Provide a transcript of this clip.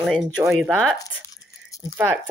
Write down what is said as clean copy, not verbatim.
Enjoy that. In fact,